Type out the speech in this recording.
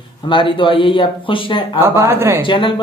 हमारी दुआ यही है, आप खुश रहें, आबाद रहें। चैनल।